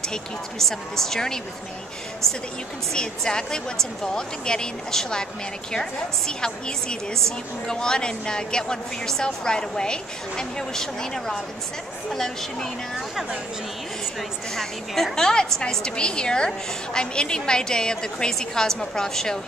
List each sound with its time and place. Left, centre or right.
0.1 s a woman's voice: centre
2.9 s a woman's voice: centre
14.5 s a woman's voice: centre